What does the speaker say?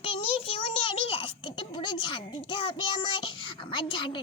নিয়েছি উনি আমি রাস্তাটা পুরো ঝাড় দিতে হবে আমায়। আমার ঝাঁটা।